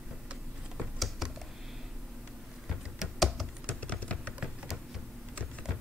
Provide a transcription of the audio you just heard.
(no speech)